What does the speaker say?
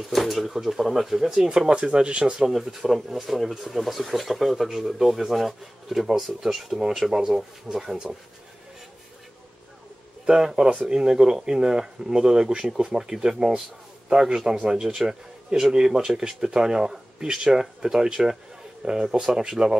Tyle, jeżeli chodzi o parametry. Więcej informacji znajdziecie na stronie wytwórniabasu.pl, także do odwiedzania, który Was też w tym momencie bardzo zachęcam. Te oraz inne modele głośników marki Deafbones także tam znajdziecie. Jeżeli macie jakieś pytania, piszcie, pytajcie. Postaram się dla Was.